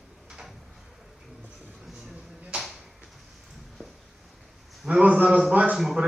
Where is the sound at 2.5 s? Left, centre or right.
Right.